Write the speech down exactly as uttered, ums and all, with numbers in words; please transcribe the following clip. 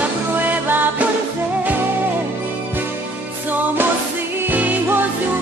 Prueba por fe. Somos hijos de un